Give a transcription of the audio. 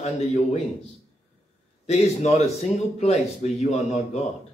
Under your wings. There is not a single place where you are not God.